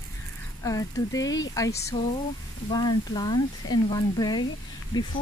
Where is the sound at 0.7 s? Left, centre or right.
Centre.